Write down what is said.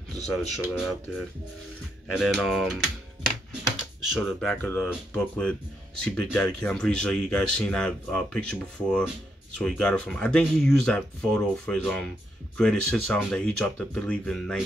Just had to show that out there. And then show the back of the booklet. See Big Daddy Kane. I'm pretty sure you guys seen that picture before. So he got it from. I think he used that photo for his greatest hits album that he dropped, I believe, in